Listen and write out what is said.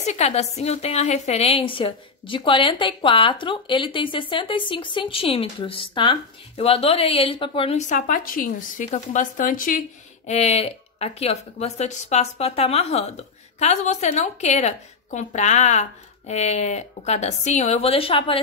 Esse cadarcinho tem a referência de 44, ele tem 65 centímetros, tá? Eu adorei ele pra pôr nos sapatinhos, fica com bastante, aqui ó, fica com bastante espaço pra tá amarrando. Caso você não queira comprar o cadarcinho, eu vou deixar aparecer.